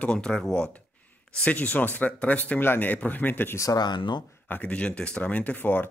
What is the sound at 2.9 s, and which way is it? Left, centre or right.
Speech, left.